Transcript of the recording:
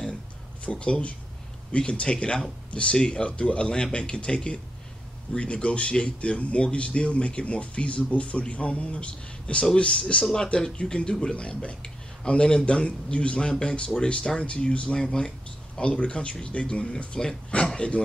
Foreclosure. We can take it out. The city through a land bank can take it, renegotiate the mortgage deal, make it more feasible for the homeowners. And so it's a lot that you can do with a land bank. They done use land banks, or they're starting to use land banks all over the country. They doing it in Flint. They doing